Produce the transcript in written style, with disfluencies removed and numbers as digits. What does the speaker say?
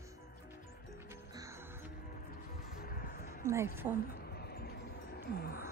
На айфон.